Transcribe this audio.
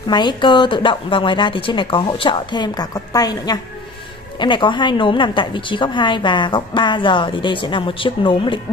Máy cơ tự động và ngoài ra thì chiếc này có hỗ trợ thêm cả có tay nữa nha. Em này có hai núm nằm tại vị trí góc 2 và góc 3 giờ, thì đây sẽ là một chiếc núm lịch.